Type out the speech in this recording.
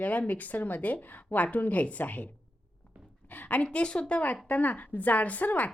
आपल्याला मिक्सरमध्ये वाटून घ्यायचं आहे आणि ते सुद्धा वाटताना जाडसर.